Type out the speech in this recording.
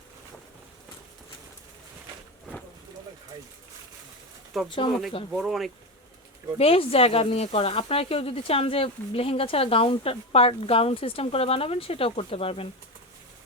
টপগুলো অনেক বড়, অনেক বেশ জায়গা নিয়ে করা। আপনারা কেউ যদি চান যে লেহেঙ্গা ছাড়া গাউনটা part gown system করে বানাবেন, সেটাও করতে পারবেন।